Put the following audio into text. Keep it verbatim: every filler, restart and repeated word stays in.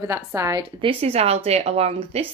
That side. This is Aldi along this